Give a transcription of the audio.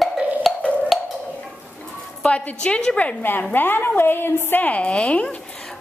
But the gingerbread man ran away and sang,